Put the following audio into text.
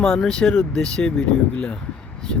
মানুষের উদ্দেশ্যে ভিডিওগুলো হয়।